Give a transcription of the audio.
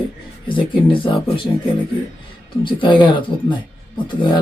ह्याच्या किडनीचं ऑपरेशन केलं की तुमचे काय घरात होत नाही, फक्त.